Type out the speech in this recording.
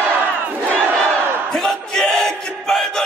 태극기의 깃발도.